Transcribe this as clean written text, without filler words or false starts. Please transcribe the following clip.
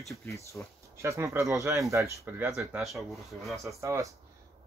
Теплицу. Сейчас мы продолжаем дальше подвязывать наши огурцы. У нас осталось